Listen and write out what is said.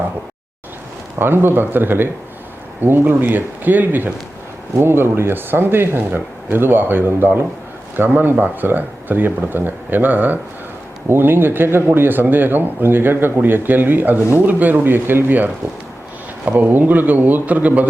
ஆகும். அன்பு பக்தர்களே, உங்களுடைய கேள்விகள், உங்களுடைய சந்தேகங்கள் எதுவாக இருந்தாலும் கமெண்ட் பாக்ஸில் தெரியப்படுத்துங்க. ஏன்னா நீங்கள் கேட்கக்கூடிய சந்தேகம், நீங்கள் கேட்கக்கூடிய கேள்வி அது 100 பேருடைய கேள்வியாக இருக்கும். அப்போ உங்களுக்கு ஒருத்தருக்கு பதில்.